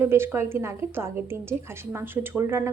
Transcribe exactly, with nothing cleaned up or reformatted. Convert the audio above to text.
বেশ কয়েকদিন আগে, তো আগের দিন যে খাসির মাংস ঝোল রান্না।